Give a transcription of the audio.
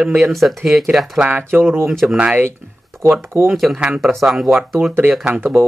មានសទ្ធាជ្រះថ្លាចូលរួមចំណែកផ្គត់ផ្គង់ចង្ហាន់ព្រះសង្ឃវត្តទួលទ្រាខាងត្បូង។